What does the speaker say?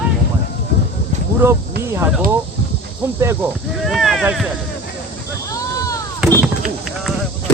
몸을. 무릎 위하고 손 빼고 다 잘 써야 돼.